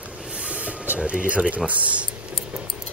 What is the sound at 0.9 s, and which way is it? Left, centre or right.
Speech, right.